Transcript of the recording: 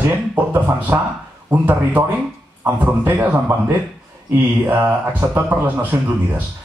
Gent pot defensar un territori amb fronteres, amb bandera i acceptat per les Nacions Unides.